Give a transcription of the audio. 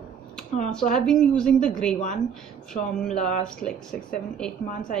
So I have been using the gray one from last like 6, 7, 8 months.